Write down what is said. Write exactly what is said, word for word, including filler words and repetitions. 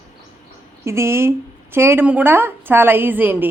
ఇది చేయడం కూడా చాలా ఈజీ అండి.